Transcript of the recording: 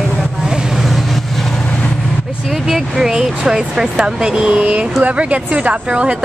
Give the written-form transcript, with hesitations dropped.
But she would be a great choice for somebody. Whoever gets to adopt her will hit the